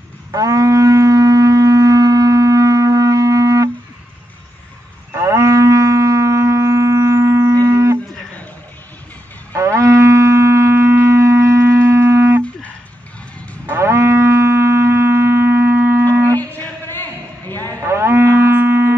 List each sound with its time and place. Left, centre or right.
0.3 s wind instrument: right
5.1 s livestock: right
7.6 s music: right
9.5 s music: right
13.7 s music: right
16.3 s a sound: left
17.8 s cattle: right
18.5 s a sound: right